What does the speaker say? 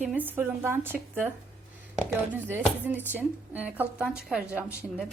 Kekimiz fırından çıktı. Gördüğünüz üzere sizin için kalıptan çıkaracağım şimdi.